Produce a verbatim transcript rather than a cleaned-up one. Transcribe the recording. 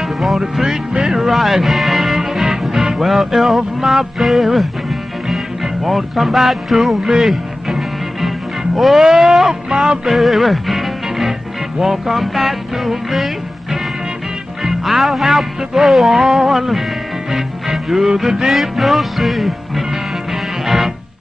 You want to treat me right. Well, if my baby won't come back to me, oh, my baby won't come back to me, I'll have to go on to the deep blue sea.